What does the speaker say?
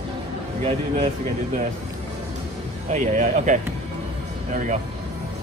We gotta do this, we gotta do this. Oh yeah, okay. There we go.